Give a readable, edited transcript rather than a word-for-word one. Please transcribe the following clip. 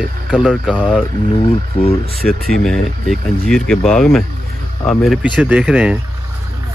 Colour कहार नूरपुर सेठी में एक अंजीर के बाग में आप मेरे पीछे देख रहे हैं।